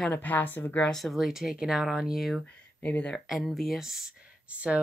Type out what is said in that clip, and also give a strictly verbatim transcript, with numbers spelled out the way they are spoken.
Kind of passive aggressively taken out on you. Maybe they're envious. So.